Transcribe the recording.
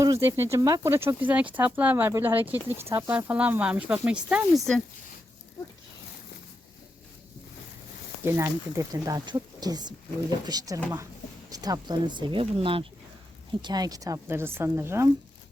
Defneciğim, bak burada çok güzel kitaplar var. Böyle hareketli kitaplar falan varmış. Bakmak ister misin? Genellikle Defne daha çok yapıştırma kitaplarını seviyor. Bunlar hikaye kitapları sanırım.